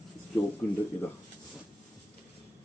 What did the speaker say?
Stock ഉണ്ട്. ഇതാ.